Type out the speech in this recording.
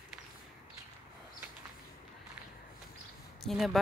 Yine.